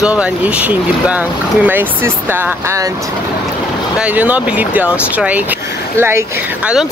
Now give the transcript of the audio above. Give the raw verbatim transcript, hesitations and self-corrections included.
Resolve an issue in the bank with my sister, and I do not believe they're on strike. Like, I don't.